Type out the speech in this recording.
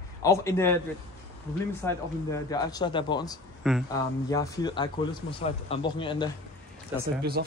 Auch in der Problem ist halt auch in der Altstadt da bei uns. Ja, viel Alkoholismus halt am Wochenende. Das halt besoffen.